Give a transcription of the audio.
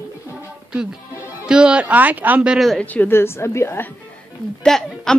Dude, I'm better at you at this. I'm